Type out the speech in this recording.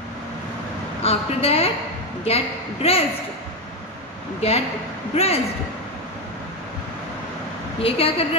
After that, get dressed. Get dressed. ये क्या कर रहा